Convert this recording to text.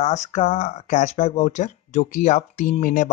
का cashback voucher जो कि आप 3 महीने।